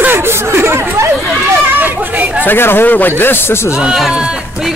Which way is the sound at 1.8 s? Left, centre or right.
Right.